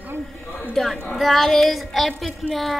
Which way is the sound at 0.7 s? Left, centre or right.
Centre.